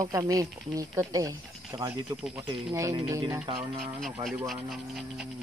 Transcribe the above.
Kami, umikot eh. Tsaka dito po kasi sanay na din Ngayon di na. ng tao na ano, kaliwaan ng.